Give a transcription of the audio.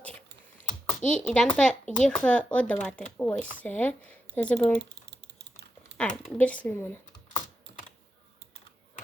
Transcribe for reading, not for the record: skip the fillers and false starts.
І йдемо їх віддавати. Ось це. Це заберу. А, більше не можна.